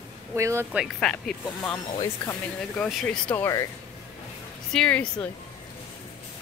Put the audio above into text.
We look like fat people, Mom, always coming to the grocery store. Seriously.